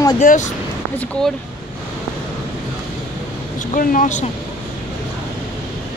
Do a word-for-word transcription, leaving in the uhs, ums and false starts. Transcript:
Like this, it's good. It's good and awesome.